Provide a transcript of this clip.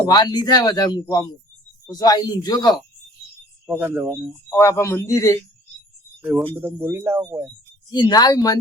વાર નહીં થાય વધારે મૂકવામાં. પછી આઈને ઊંઘજો કહો. ચોકન જવાનું? હવે આપણા મંદિરે. એવું બધા બોલી લાવો કોઈ. એ ના.